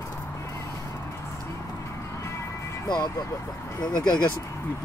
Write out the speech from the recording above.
No, but I guess you.